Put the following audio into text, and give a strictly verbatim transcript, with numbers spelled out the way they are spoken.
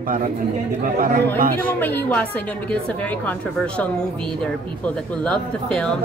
Parang ano, di ba? Parang bash. Oo, hindi naman maiiwasan yun because it's a very controversial movie. There are people that will love the film.